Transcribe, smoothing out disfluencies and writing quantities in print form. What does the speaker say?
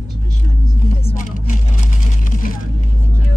This one. Thank you.